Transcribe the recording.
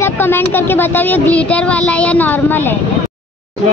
आप कमेंट करके बताओ ये ग्लिटर वाला है या नॉर्मल है।